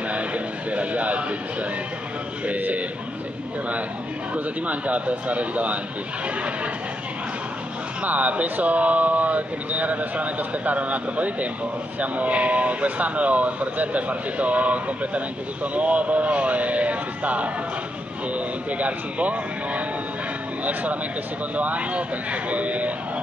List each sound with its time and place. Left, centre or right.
0.1 s speech: right
4.3 s speech: right
8.0 s speech: right